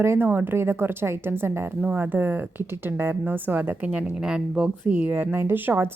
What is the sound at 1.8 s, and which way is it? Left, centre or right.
A woman's voice, right.